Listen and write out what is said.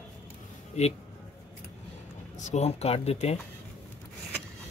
एक इसको हम काट देते हैं।